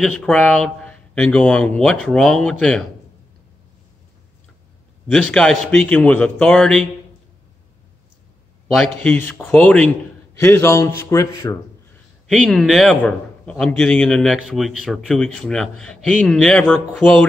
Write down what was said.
Crowd and going, what's wrong with them? This guy speaking with authority, like he's quoting his own scripture. He never, I'm getting into next week's or 2 weeks from now, he never quoted.